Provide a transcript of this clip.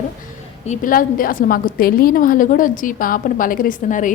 ఈ పిల్ల అంటే అసలు మాకు తెలియని వాళ్ళు కూడా వచ్చి ఈ పాపను పలకరిస్తున్నారు.